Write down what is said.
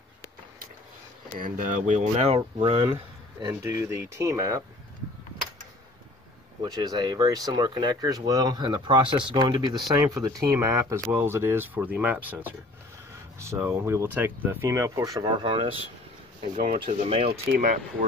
And we will now run and do the TMAP, which is a very similar connector as well, and the process is going to be the same for the TMAP as well as it is for the MAP sensor. So we will take the female portion of our harness and go into the male TMAP